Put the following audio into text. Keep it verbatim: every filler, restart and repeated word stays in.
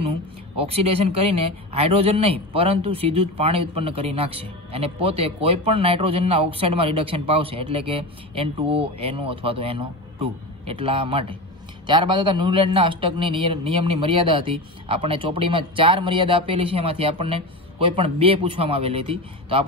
નું ઓક્સિડેશન કરીને હાઇડ્રોજન નહીં પરંતુ સીધું જ પાણી ઉત્પન્ન કરી નાખશે અને પોતે કોઈ પણ નાઇટ્રોજનના ઓક્સાઇડમાં રિડક્શન પાવશે, એટલે કે N two O, NO અથવા તો એનઓ ટુ. એટલા માટે. ત્યારબાદ હતા ન્યૂલેન્ડના અષ્ટકની નિયમની મર્યાદા હતી. આપણને ચોપડીમાં ચાર મર્યાદા આપેલી છે, એમાંથી આપણને કોઈ પણ બે પૂછવામાં આવેલી હતી. તો.